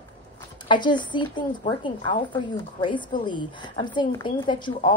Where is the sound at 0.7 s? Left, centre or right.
Centre.